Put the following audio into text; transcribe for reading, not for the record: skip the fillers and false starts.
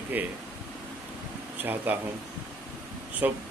के चाहता हूँ। सब।